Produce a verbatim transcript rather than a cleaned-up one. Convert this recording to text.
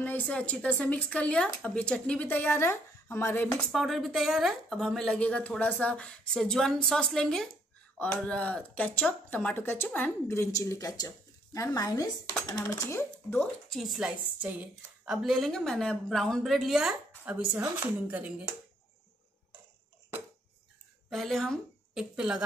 हमने इसे अच्छी तरह से मिक्स कर लिया। अब ये चटनी भी तैयार है, हमारे मिक्स पाउडर भी तैयार है। अब हमें लगेगा थोड़ा सा शेजवान सॉस लेंगे और ketchup, tomato ketchup and green chilli ketchup and mayonnaise, and हमें चाहिए दो चीज स्लाइस चाहिए। अब ले लेंगे, मैंने ब्राउन ब्रेड लिया है। अब इसे हम फिलिंग करेंगे। पहले हम एक पे लगा।